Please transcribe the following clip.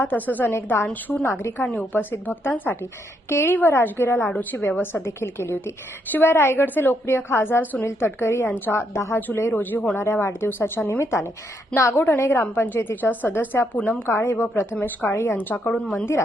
तसंच अनेक दानशूर नागरिकांनी उपस्थित भक्तांसाठी केळी व राजगिरा लाडूची व्यवस्था देखील केली होती. शिवाय रायगडचे लोकप्रिय खासदार सुनील तटकरे यांच्या 10 जुलै रोजी होणाऱ्या वाढदिवसाच्या निमित्ताने नागोठणे ग्रामपंचायतीच्या सदस्या पूनम काळे व प्रथमेश काळे यांच्याकडून मंदिरात.